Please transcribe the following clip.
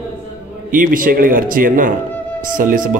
ಈ ವಿಷಯಗಳಿಗೆ ಅರ್ಜಿಯನ್ನು ಸಲ್ಲಿಸಬಹುದು.